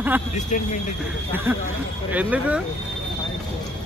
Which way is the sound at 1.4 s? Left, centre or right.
Centre.